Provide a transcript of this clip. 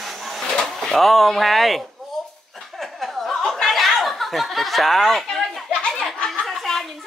Ô, ông hai. 6.